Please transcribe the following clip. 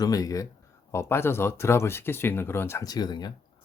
누르면 이게 빠져서 드랍을 시킬 수 있는 그런 장치거든요.